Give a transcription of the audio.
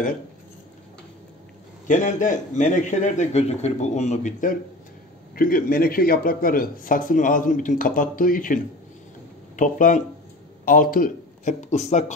Evet. Genelde menekşeler de gözükür bu unlu bitler. Çünkü menekşe yaprakları saksının ağzını bütün kapattığı için toprağın altı hep ıslak.